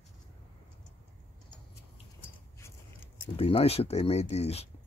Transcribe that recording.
It'd be nice if they made these